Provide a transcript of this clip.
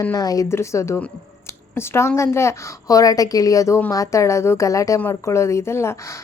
ಎದುರಿಸೋದು. Strong ಅಂದರೆ ಹೋರಾಟಕ್ಕೆ ಇಳಿಯೋದು, ಮಾತಾಡೋದು, ಗಲಾಟೆ ಮಾಡ್ಕೊಳ್ಳೋದು, ಇದೆಲ್ಲ.